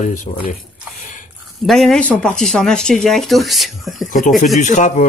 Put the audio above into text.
Allez, ça va aller. Là, il y en a, ils sont partis s'en acheter directo. Quand on fait du scrap,